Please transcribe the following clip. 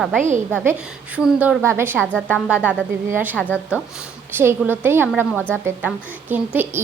সবাই এইভাবে সুন্দরভাবে সাজাতাম বা দাদা দিদিরা সাজাতো, সেইগুলোতেই আমরা মজা পেতাম। কিন্তু।